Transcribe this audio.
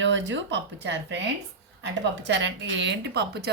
ఈరోజు పప్పుచారు ఫ్రెండ్స్. అంటే పప్పుచారు అంటే ఏంటి పప్పుచారు?